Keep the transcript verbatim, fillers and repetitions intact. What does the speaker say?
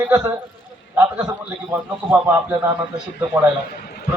कसं आता कसं म्हणलं की बा नको बाबा आपल्या नानाचा शब्द मोडायला.